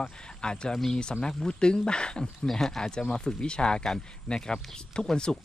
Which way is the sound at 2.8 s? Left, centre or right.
Left.